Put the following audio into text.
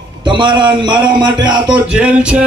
તમારા અને મારા માટે આ તો જેલ છે.